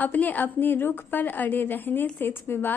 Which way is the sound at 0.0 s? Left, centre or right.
Left.